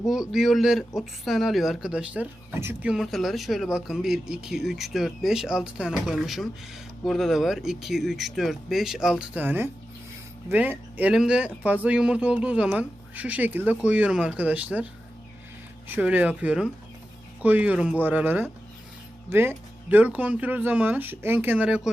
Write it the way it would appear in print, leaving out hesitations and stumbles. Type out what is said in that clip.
Bu viyoller 30 tane alıyor arkadaşlar. Küçük yumurtaları şöyle bakın, 1, 2, 3, 4, 5, 6 tane koymuşum. Burada da var 2, 3, 4, 5, 6 tane. Ve elimde fazla yumurta olduğu zaman şu şekilde koyuyorum arkadaşlar. Şöyle yapıyorum. Koyuyorum bu aralara. Ve döl kontrol zamanı şu en kenara.